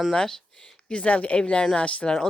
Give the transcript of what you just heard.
Güzel evlerini açtılar.